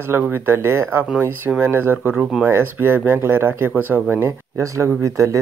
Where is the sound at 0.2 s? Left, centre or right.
Right.